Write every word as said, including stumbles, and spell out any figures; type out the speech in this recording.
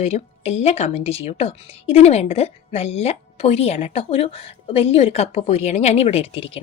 വരും എല്ലാം കമൻറ്റ് ചെയ്യൂ കേട്ടോ. ഇതിന് വേണ്ടത് നല്ല പൊരിയാണ് കേട്ടോ. ഒരു വലിയൊരു കപ്പ് പൊരിയാണ് ഞാനിവിടെ എടുത്തിരിക്കുന്നത്.